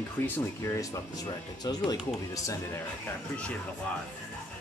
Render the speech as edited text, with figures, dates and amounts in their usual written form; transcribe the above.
Increasingly curious about this record, so it was really cool of you to send it, Eric. I appreciate it a lot.